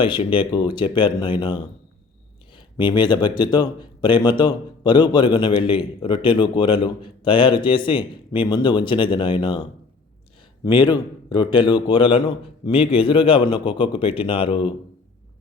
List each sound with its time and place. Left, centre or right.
0.0 s a man's voice: left
2.7 s a man's voice: centre